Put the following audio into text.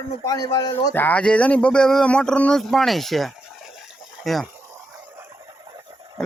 પાણી વાળેલું હતું. આજે છે ને બબે બબે મોટરનું જ પાણી છે એમ.